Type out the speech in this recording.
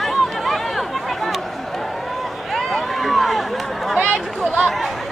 Médico lá.